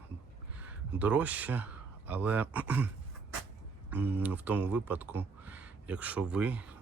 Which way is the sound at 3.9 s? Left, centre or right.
Centre.